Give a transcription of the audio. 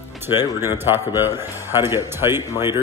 Today we're going to talk about how to get tight miter.